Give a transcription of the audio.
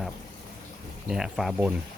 ครับ เนี่ยฝาบน